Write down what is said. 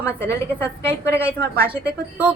আমার চ্যানেলটিকে সাবস্ক্রাইব করে গাইস আমার পাশে থেকো। তো।